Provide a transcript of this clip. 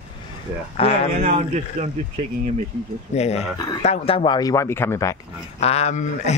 Yeah. Yeah, no, I'm just checking a message. Yeah. Don't worry, you won't be coming back.